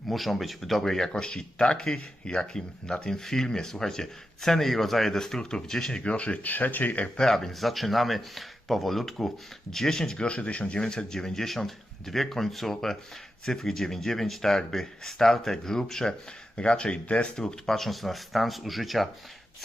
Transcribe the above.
Muszą być w dobrej jakości, takich jakim na tym filmie. Słuchajcie, ceny i rodzaje destruktów 10 groszy trzeciej RP, a więc zaczynamy powolutku. 10 groszy 1990, dwie końcowe cyfry 99, tak jakby starte, grubsze, raczej destrukt, patrząc na stan zużycia.